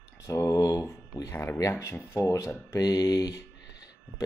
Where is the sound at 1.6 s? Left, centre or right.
Left.